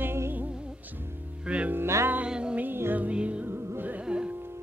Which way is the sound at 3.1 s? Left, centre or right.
Right.